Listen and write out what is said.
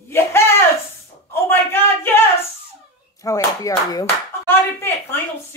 Yes! Oh my God, yes! How happy are you? I got it fit. Final.